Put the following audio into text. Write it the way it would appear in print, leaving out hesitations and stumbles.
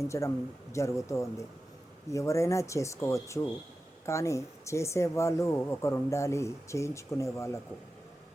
జరుగుతోంది. ఎవరైనా చేసుకోవచ్చు, కానీ చేసేవాళ్ళు ఒకరు ఉండాలి చేయించుకునే వాళ్ళకు.